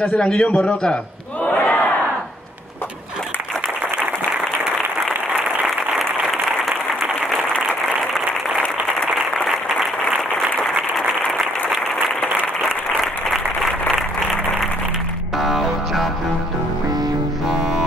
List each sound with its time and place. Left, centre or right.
0.0 s a man's voice: centre
1.4 s battle cry: left
12.6 s applause: centre
15.3 s music: centre